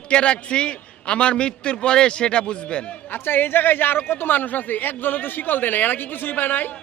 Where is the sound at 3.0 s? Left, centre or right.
Left.